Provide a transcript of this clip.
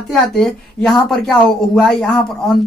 आते आते यहाँ पर क्या हुआ है, यहाँ पर।